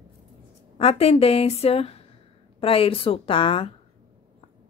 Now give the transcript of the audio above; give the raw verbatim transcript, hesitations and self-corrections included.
A tendência pra ele soltar.